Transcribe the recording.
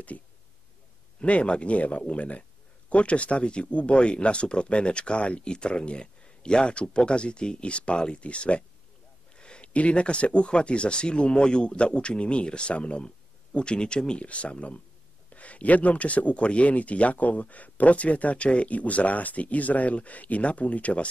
Nema gnjeva u mene. Ko će staviti uboj nasuprot mene čkalj i trnje? Ja ću pogaziti i spaliti sve. Ili neka se uhvati za silu moju da učini mir sa mnom. Učinit će mir sa mnom. Jednom će se ukorijeniti Jakov, procvjetat će i uzrasti Izrael i napunit će vas.